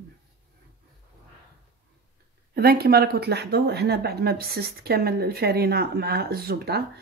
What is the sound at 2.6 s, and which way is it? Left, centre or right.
Speech, right.